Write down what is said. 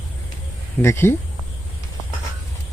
দেখি।